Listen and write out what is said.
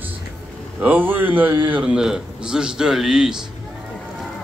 А вы, наверное, заждались.